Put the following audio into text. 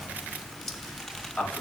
앞으로.